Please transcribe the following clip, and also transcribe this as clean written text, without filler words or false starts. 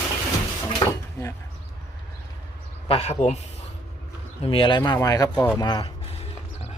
เนี่ย ไปครับผม ไม่มีอะไรมากมายครับก็มา